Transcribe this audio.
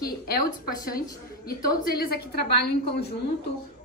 É o despachante e todos eles aqui trabalham em conjunto.